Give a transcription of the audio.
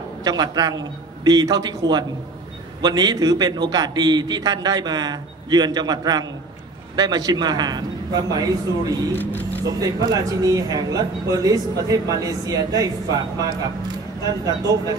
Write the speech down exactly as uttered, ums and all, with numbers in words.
จังหวัดตรังดีเท่าที่ควร วันนี้ถือเป็นโอกาสดีที่ท่านได้มาเยือนจังหวัดตรัง ได้มาชิมอาหาร พระไหมสุรี สมเด็จพระราชินีแห่งรัฐเปอร์ลิสประเทศมาเลเซียได้ฝากมากับท่านดาโต๊ะนะ